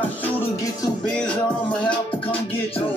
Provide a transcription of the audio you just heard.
Shooter get too busy, I'ma have to come get you.